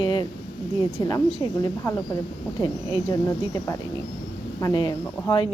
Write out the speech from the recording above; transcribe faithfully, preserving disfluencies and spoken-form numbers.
দিয়েছিলাম, সেগুলি ভালো করে ওঠেনি, এই জন্য দিতে পারিনি, মানে হয়নি।